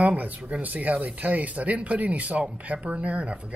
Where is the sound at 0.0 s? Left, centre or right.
Right.